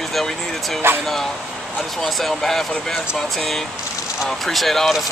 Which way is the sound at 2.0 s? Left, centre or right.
Centre.